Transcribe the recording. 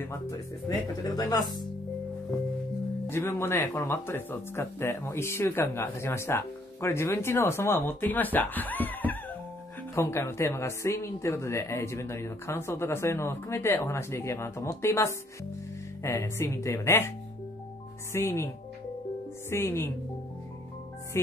マットレスですね。こちらでございます。自分もね、このマットレスを使ってもう1週間が経ちました。これ自分家のそのまま持ってきました。今回のテーマが睡眠ということで、自分の感想とかそういうのを含めてお話できればなと思っています。睡眠といえばね、睡眠、睡眠、睡